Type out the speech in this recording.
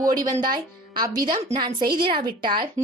ஓடி வந்தாய்? அவ்விதம் நான் செய்திராவிட்டால்.